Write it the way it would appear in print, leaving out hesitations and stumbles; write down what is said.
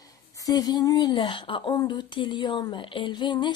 Ces vénules à endothélium élevé.